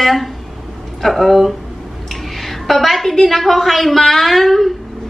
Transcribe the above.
Oo. Pabati din ako kay Ma'am.